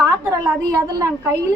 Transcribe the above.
பாத்திரம் இல்லாத அதில் நாங்கள் கையில்.